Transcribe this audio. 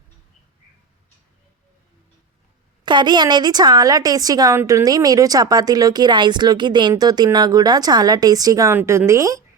Curry అనేది చాలా టేస్టీగా ఉంటుంది. మీరు చపాతీలోకి, రైస్లోకి దేంతో తిన్నా కూడా చాలా టేస్టీగా ఉంటుంది.